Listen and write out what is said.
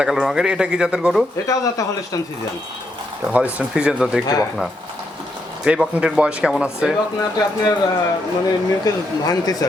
কালো রঙের, এটা কি জাতের গরু? এটাও যাতে হলস্টাইন ফ্রিজিয়ান। হলস্টাইন ফ্রিজিয়ান জাতের একটি বকনা। এই বকনাটির বয়স কেমন আছে? এই বকনাটা আপনার মানে মিউকাস ভাঙতেছে।